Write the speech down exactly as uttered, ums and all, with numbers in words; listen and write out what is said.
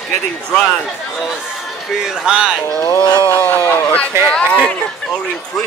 Getting drunk or feel high. Oh, okay. Or, or increase.